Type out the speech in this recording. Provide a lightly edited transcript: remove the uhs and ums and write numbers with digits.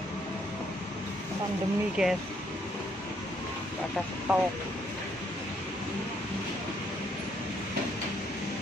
Pandemi guys, gak ada stok.